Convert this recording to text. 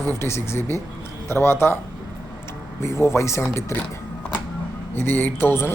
256 GB. తర్వాత Vivo Y73, ఇది 8000.